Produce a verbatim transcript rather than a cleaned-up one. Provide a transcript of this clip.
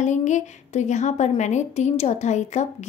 लेंगे। तो यहाँ पर मैंने तीन चौथाई कप।